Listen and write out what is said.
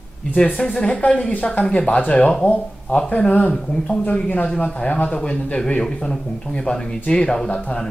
이제 슬슬 헷갈리기 시작하는 게 맞아요. 어? 앞에는 공통적이긴 하지만 다양하다고 했는데 왜 여기서는 공통의 반응이지? 라고 나타나는.